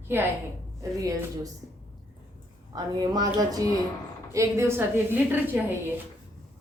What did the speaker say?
हे आहे real juice. आणि माझाची एक दिवसात 1 लिटरची आहे हे.